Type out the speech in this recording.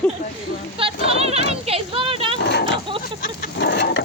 তোরা রাইন কেস বড়।